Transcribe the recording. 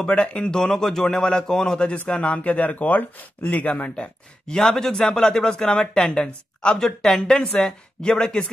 बेटा इन दोनों को जोड़ने वाला कौन होता है जिसका नाम क्या, they are called ligament है। यहाँ पे जो एग्जांपल आती है उसका नाम है टेंडन्स। अब जो टेंडन्स है ये बड़ा किसके